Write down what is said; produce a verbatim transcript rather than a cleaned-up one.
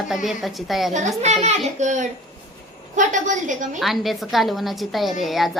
आता बेताची तयारी खरंच नाही मस्तपैकी. माझ्याकड, खोटं बोलते का मी? अंड्याचं कालवणाची तयारी आहे आज.